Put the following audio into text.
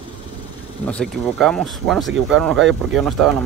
Nos equivocamos. Bueno, se equivocaron los gallos porque yo no estaba en la